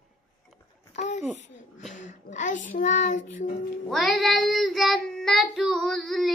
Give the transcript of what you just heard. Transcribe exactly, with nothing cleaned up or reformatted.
أشمعت. وإذا الجنة.